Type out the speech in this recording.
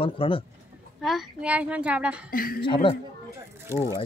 Khurana? हाँ, मैं आयुष्मान छाबड़ा। छाबड़ा? ओ।